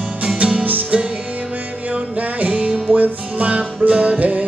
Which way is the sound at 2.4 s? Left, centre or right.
Right.